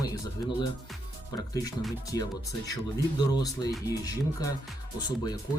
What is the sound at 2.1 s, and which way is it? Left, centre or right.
Speech, centre.